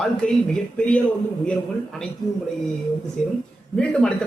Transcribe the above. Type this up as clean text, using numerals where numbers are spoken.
வாழ்க்கையில் மிகப்பெரிய வந்து உயர்வுகள் அனைத்தும் உங்களை வந்து சேரும். மீண்டும் அடுத்த.